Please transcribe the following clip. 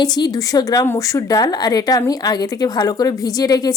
নিয়েছি 200 গ্রাম মসুর ডাল, আর এটা আমি আগে থেকে ভালো করে ভিজিয়ে রেখেছি।